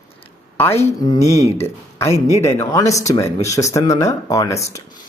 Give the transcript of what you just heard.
I need an honest man. വിശ്വസ്തൻ എന്ന് പറഞ്ഞാൽ ഓണസ്റ്റ്.